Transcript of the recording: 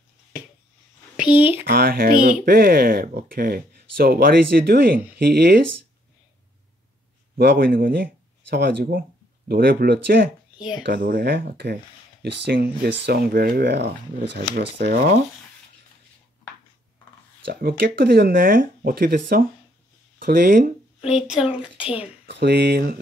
Pig. I have a bib. Okay. So what is he doing? He is 뭐 하고 있는 거니? 서가지고 노래 불렀지? Yeah. 그러니까 노래. Okay. You sing this song very well. 노래 잘 불렀어요. 자, 이거 깨끗해졌네. 어떻게 됐어? Clean, Little Tim. Clean.